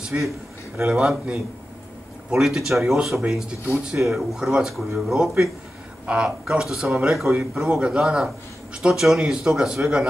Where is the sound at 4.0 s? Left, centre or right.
Centre.